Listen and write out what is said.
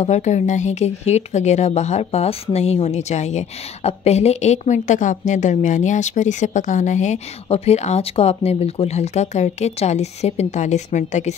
Cover करना है कि हीट वगैरह बाहर पास नहीं होनी चाहिए। अब पहले 1 मिनट तक आपने दरमियानी आंच पर इसे पकाना है और फिर आंच को आपने बिल्कुल हल्का करके 40 से 45 मिनट तक।